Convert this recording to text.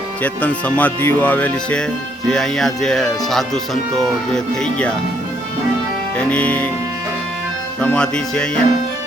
ચેતન સમાધિઓ આવેલી છે, જે અહીંયા જે સાધુ સંતો જે થઈ ગયા એની સમાધિ છે અહીંયા.